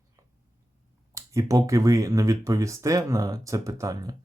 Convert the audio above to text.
І поки ви не відповісте на це питання,